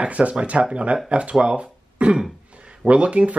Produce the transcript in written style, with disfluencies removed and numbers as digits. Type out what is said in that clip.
Accessed by tapping on F12. We're looking for